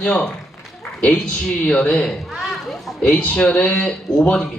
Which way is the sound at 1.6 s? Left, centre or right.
Centre.